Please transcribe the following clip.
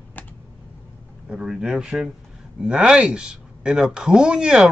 Got a redemption. Nice. And Acuna